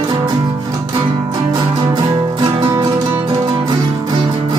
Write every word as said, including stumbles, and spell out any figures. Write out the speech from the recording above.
(no speech)